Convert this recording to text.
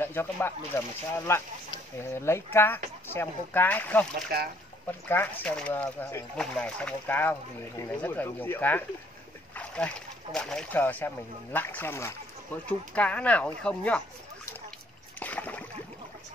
Dạy cho các bạn, bây giờ mình sẽ lặn để lấy cá xem có cá hay không. Bắt cá xem vùng này xem có cá không, vì vùng này rất là nhiều cá. Đây, các bạn hãy chờ xem mình lặn xem là có chú cá nào hay không nhá.